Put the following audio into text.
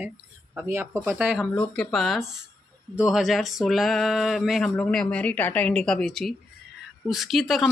अभी आपको पता है हम लोग के पास 2016 में हम लोग ने हमारी टाटा इंडिका बेची, उसकी तक हम।